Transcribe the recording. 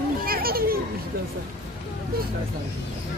Nein.